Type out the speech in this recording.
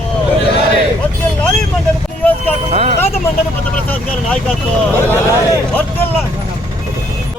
వర్ధిల్లాలి మండలి నియోజకవర్గం ప్రదాత మండలి బుద్ధప్రసాద్ గారి నాయకత్వం వర్ధిల్లాలి.